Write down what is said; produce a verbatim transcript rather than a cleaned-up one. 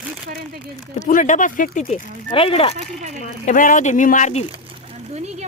ते पुन्हा डबाच फेकते ते. रा इकडं. हे बाहेर राहू दे, मी मार देईल. दोन्ही.